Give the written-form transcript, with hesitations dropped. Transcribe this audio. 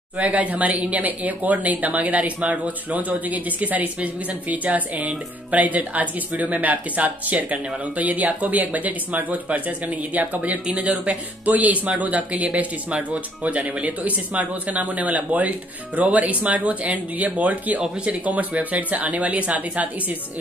तो गाइस, हमारे इंडिया में एक और नई धमाकेदार smart watch launch हो चुकी है, जिसकी सारी specification, features and price rate आज की इस वीडियो में मैं आपके साथ शेयर करने वाला हूं। तो यदि आपको भी एक budget smart watch purchase करनी है, यदि आपका बजट 3000 रुपए, तो ये स्मार्ट वॉच आपके लिए best smart watch हो जाने वाली है। तो इस स्मार्ट वॉच का नाम होने वाला Boult Rover smart watch and ये बोल्ट की official e commerce website से आने वाली है। साथ ही साथ इस